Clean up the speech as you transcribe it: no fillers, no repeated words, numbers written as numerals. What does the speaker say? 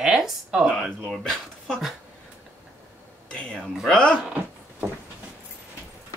Ass? Oh. No, it's lower back. What the fuck? Damn, bruh.